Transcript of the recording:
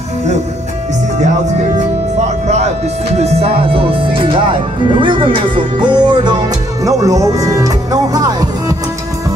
Look, this is the outskirts, far cry of the supersize all-seeing eye, a wilderness of boredom, no lows, no highs.